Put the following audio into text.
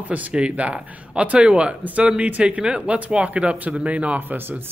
Confiscate that. I'll tell you what, instead of me taking it, let's walk it up to the main office and